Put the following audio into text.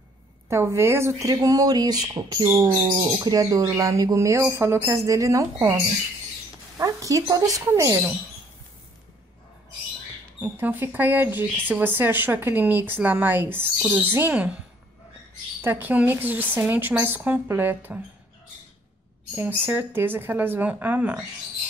Talvez o trigo mourisco, que o criador lá, amigo meu, falou que as dele não comem. Aqui todas comeram. Então fica aí a dica. Se você achou aquele mix lá mais cruzinho, tá aqui um mix de semente mais completo. Tenho certeza que elas vão amar.